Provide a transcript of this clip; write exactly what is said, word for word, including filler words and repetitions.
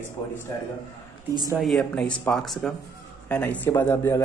Spot star का। तीसरा ये अपना स्पार्क्स का है ना। इसके बाद आप अगर।